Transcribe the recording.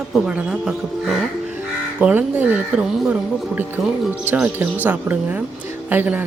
வடை தான் பார்க்க போகிறோம். குழந்தைங்களுக்கு ரொம்ப ரொம்ப பிடிக்கும், மிச்சம் வைக்காமல் சாப்பிடுங்க. அதுக்கு நான்